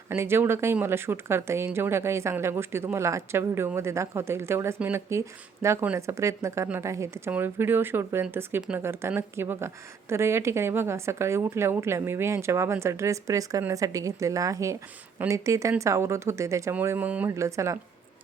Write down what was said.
आणि जेवढं काही मला शूट करता येईल, जेवढ्या काही चांगल्या गोष्टी तुम्हाला आजच्या व्हिडिओमध्ये दाखवता येईल, तेवढ्याच मी नक्की दाखवण्याचा प्रयत्न करणार आहे. त्याच्यामुळे व्हिडिओ शेवटपर्यंत स्किप न करता नक्की बघा. तर या ठिकाणी बघा, सकाळी उठल्या उठल्या मी विहानच्या बाबांचा ड्रेस प्रेस करण्यासाठी घेतलेला आहे आणि ते त्यांचा आवरत होते. त्याच्यामुळे मग म्हटलं चला.